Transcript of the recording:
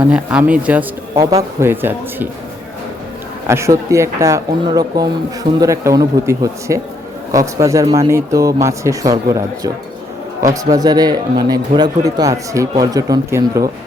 মানে আমি জাস্ট অবাক হয়ে যাচ্ছি। আর সত্যি একটা অন্যরকম সুন্দর একটা অনুভূতি হচ্ছে। কক্সবাজার মানেই তো মাছের স্বর্গরাজ্য। কক্সবাজারে মানে ঘোরাঘুরি তো আছেই, পর্যটন কেন্দ্র।